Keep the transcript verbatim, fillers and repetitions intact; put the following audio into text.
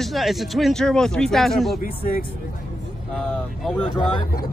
It's a twin turbo, three thousand. Twin turbo V six, uh, all-wheel drive.